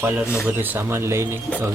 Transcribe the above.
પાર્લરનો બધો સામાન લઈને. તો.